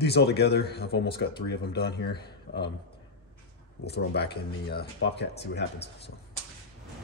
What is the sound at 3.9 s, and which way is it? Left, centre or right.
A man's voice, left.